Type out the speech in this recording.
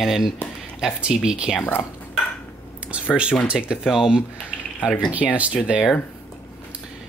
Canon FTb camera. So first you want to take the film out of your canister there.